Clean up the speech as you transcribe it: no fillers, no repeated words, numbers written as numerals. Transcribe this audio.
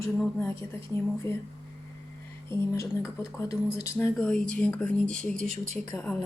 Że nudne, jak ja tak nie mówię. I nie ma żadnego podkładu muzycznego i dźwięk pewnie dzisiaj gdzieś ucieka, ale.